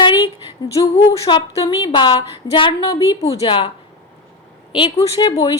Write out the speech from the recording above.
তারিখ জুহু সপ্তমী বা জাহ্নবী পূজা। 21শে।